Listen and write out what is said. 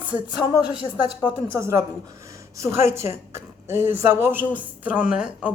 Co może się stać po tym, co zrobił? Słuchajcie, założył stronę.